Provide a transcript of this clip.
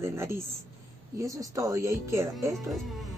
De nariz. Y eso es todo, y ahí queda. Esto es.